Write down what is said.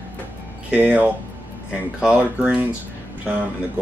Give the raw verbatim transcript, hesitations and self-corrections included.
Kale and collard greens. Time in the